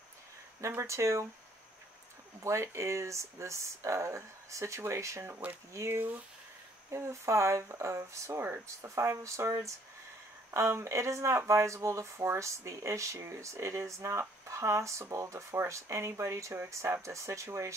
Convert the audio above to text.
Number two, what is this situation with you? You have the Five of Swords. The Five of Swords, it is not advisable to force the issues. It is not possible to force anybody to accept a situation.